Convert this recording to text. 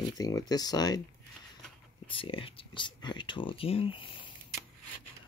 Same thing with this side. Let's see, I have to use the pry tool again.